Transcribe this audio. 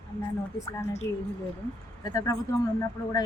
అన్న నోటీసులు అనేవి ఏమీ లేదు. గత ప్రభుత్వంలో ఉన్నప్పుడు కూడా.